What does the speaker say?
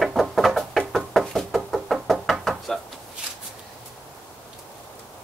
Stop.